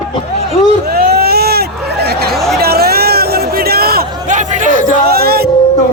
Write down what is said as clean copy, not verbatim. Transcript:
তুমি।